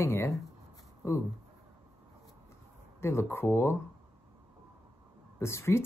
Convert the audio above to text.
It. Ooh, they look cool. The streets.